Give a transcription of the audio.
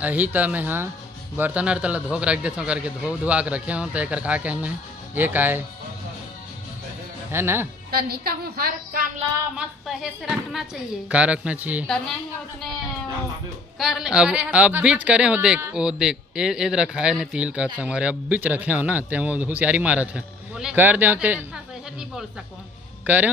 अही त मैं हाँ बर्तन अर्तन ला धो के रख देथों करके धो धुआ के रखे हूँ, तो एकर का कहना है, ये का है, है ना? त नहीं कहूँ, हर काम ला मस्त हे से रखना चाहिए। का रखना चाहिए? त नहीं उसने कर ले, अब बीच करे हो, देख, वो देख, ए रखाए ने तिल का संगवारी, अब बीच रखे हो ना, ते वो होशियारी मारत है। कर दे हो ते। नहीं बोल सको। करे।